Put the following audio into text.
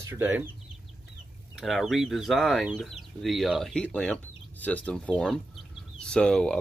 Yesterday, and I redesigned the heat lamp system for 'em. So I